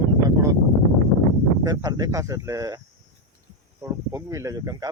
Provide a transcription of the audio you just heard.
થોડોક ફેરફાર દેખાશે એટલે થોડુંક ભોગવી લેજો, કેમ કે.